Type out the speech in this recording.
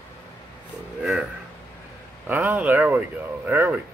There. Ah, there we go. There we go.